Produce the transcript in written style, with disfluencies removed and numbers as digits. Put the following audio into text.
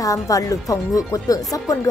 Tham và lực phòng ngự của tượng giáp quân.